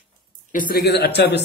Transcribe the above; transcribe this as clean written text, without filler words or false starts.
इस तरीके से अच्छा।